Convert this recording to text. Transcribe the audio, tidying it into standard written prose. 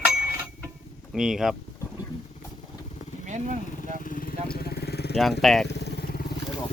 นี่ครับ เม้นมั้งดำดำไปนะ ยางแตก